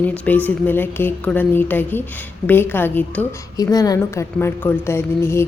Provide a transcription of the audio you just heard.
Minutes ಬೇಯಿಸಿದ ಮೇಲೆ cake ಕೂಡ ನೀಟಾಗಿ ಬೇಕಾಗಿತ್ತು. ಇದನ್ನ ನಾನು ಕಟ್ ಮಾಡ್ಕೊಳ್ತಾ ಇದ್ದೀನಿ. ಹೇಗೆ.